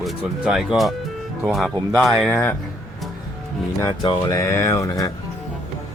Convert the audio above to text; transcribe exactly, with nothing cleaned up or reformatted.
สนใจก็โทรหาผมได้นะฮะ มีหน้าจอแล้วนะฮะ